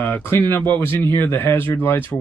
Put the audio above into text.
Cleaning up what was in here, the hazard lights were